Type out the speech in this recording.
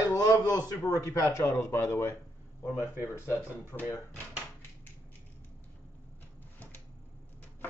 I love those super rookie patch autos, by the way. One of my favorite sets in Premier.